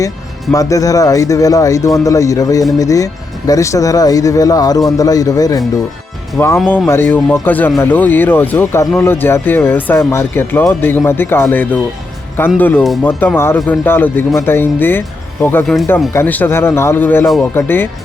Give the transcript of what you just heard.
మధ్య ధర 5,528, గరిష్ట ధర 5,622. వాము మరియు మొక్కజొన్నలు ఈరోజు కర్నూలు జాతీయ వ్యవసాయ మార్కెట్లో దిగుమతి కాలేదు. కందులు మొత్తం 6 క్వింటాలు దిగుమతి అయింది. ఒక క్వింటం కనిష్ట ధర 4,001.